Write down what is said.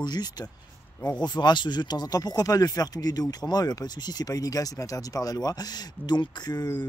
Juste. On refera ce jeu de temps en temps. Pourquoi pas le faire tous les 2 ou 3 mois? Il n'y a pas de souci, c'est pas illégal, c'est pas interdit par la loi. Donc.